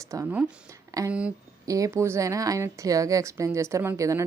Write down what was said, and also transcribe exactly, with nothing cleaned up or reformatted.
చేస్తాను. అండ్ ఏ పూజ అయినా ఆయన క్లియర్గా ఎక్స్ప్లెయిన్ చేస్తారు. మనకి ఏదైనా.